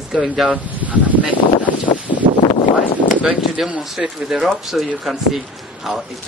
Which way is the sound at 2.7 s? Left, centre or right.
Right.